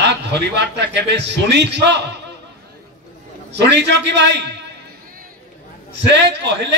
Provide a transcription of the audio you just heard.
ଧରିବାଟା କେବେ ଶୁଣିଛ? ଶୁଣିଛ କି ଭାଇ? ସେ କହିଲେ।